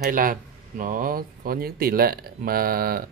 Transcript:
Hay làm nó có những tỷ lệ mà.